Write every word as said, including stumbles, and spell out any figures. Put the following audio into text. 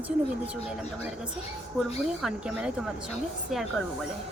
জন্য কিন্তু চলে এলাম তোমাদের কাছে পুরোপুরি অন ক্যামেরায় তোমাদের সঙ্গে শেয়ার করবো বলে।